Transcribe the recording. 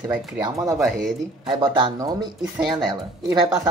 Você vai criar uma nova rede, vai botar nome e senha nela. E vai passar.